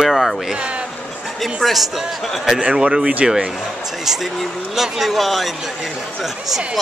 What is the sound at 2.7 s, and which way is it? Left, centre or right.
Speech, centre.